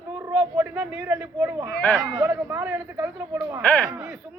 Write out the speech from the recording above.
100 ரூபா போட்டினா நீர் அள்ளி போடுவான். உனக்கு மாலை எடுத்து கழுத்துல போடுவான். நீ சும்மா.